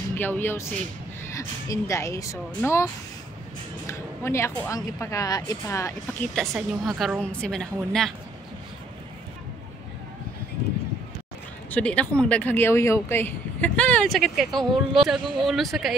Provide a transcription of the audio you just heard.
Yaw-yaw si Inday. So no, muni ako ang ipakita sa inyo ha karong semanahuna. So di na ako magdaghang yaw-yaw kay sakit kay akong ulo. Sa akong ulo sa.